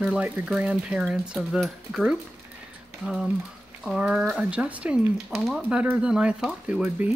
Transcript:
They're like the grandparents of the group, are adjusting a lot better than I thought they would be.